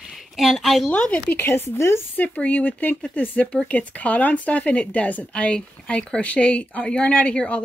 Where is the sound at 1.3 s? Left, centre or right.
Left.